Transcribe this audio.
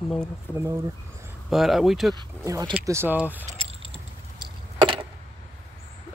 Motor for the motor. But I took this off.